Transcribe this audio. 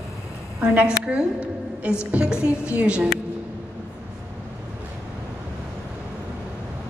Our next group is Pixie Fusion.